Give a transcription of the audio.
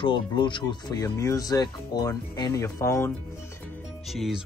Bluetooth for your music on and your phone. She's